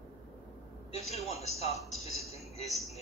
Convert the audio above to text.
Everyone start visiting his.